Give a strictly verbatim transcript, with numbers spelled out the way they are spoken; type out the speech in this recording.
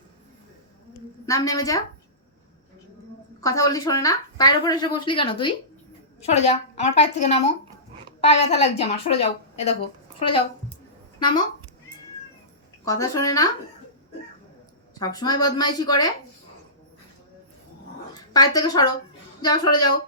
নাম, নেমে যা। কথা বললি শোনে না। পায়ের ওপর এসে বসলি কেন তুই? সরে যা, আমার পায়ের থেকে নামো। পায়ে ব্যথা লাগছে আমার, সরে যাও। এ দেখো, সরে যাও, নামো। কথা শোনে না, সবসময় বদমাইশি করে। পায়ের থেকে সরো, যাও, সরে যাও।